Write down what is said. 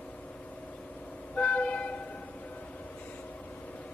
(no speech)